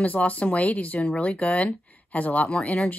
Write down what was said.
Has lost some weight. He's doing really good. Has a lot more energy.